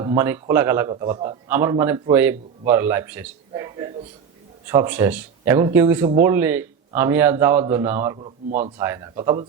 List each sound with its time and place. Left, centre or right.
0.0 s a man's voice: centre
8.4 s speech: right
8.8 s a man's voice: centre